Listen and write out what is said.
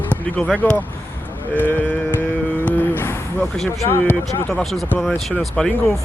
Ligowego. W okresie przygotowawczym zaplanowane jest 7 sparingów.